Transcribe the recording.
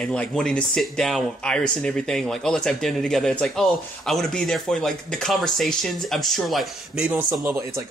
And like wanting to sit down with Iris and everything, like, oh, let's have dinner together. It's like, oh, I want to be there for you. Like the conversations, I'm sure like maybe on some level it's like,